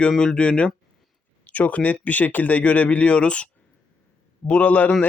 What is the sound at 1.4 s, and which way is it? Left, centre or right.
Speech, left.